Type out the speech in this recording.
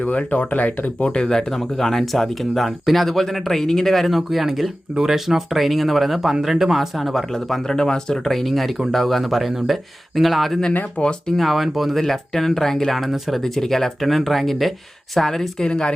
ഒഴിവുകൾ ടോട്ടലായിട്ട് റിപ്പോർട്ട് ചെയ്തതായിട്ട് നമുക്ക് കാണാൻ സാധിക്കുന്നതാണ്. പിന്നെ അതുപോലെ തന്നെ ട്രെയിനിങ്ങിന്റെ കാര്യം നോക്കുകയാണെങ്കിൽ duration of training എന്ന് പറയുന്നത് 12 മാസമാണ് പറഞ്ഞിട്ടുള്ളത്. 12 മാസത്തെ ഒരു ട്രെയിനിങ് ആയിരിക്കും ഉണ്ടാവുക എന്ന് പറയുന്നുണ്ട്. നിങ്ങൾ ആദ്യം തന്നെ പോസ്റ്റിംഗ് ആവാൻ പോകുന്നത് ലെഫ്റ്റനൻറ്റ് റാങ്കിലാണെന്ന് ശ്രദ്ധിച്ചിരിക്കുക. ലെഫ്റ്റനൻറ്റ് റാങ്കിന്റെ സാലറി സ്കെയിലും കാര്യങ്ങളും.